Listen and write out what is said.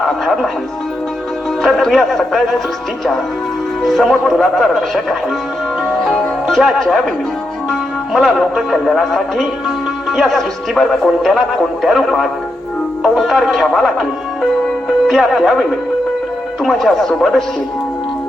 आधार नाहीस, तर तू या सकल सृष्टीच्या समतोलाचा रक्षक आहेस. ज्या ज्यावेळी मला लोककल्याणासाठी या सृष्टीवर कोणत्या ना कोणत्या रूपात अवतार घ्यावा लागेल, त्या त्यावेळी तू माझ्या सोबत असशील.